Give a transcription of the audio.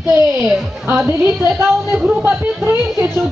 А дивіться, яка у них група підтримки.